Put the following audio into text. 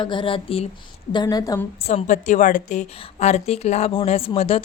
घरातील धन संपत्ती वाढते, आर्थिक लाभ होण्यास मदत.